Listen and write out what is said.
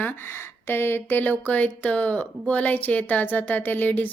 ते ते लोक इथं बोलायचे येता जाता त्या लेडीज.